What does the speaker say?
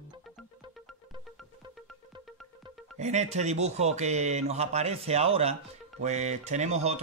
En este dibujo que nos aparece ahora, pues tenemos otro.